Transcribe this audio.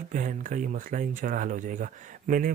बहन का ये मसला इंशाअल्लाह हल हो जाएगा। मैंने।